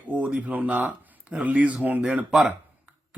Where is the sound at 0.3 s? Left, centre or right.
Right.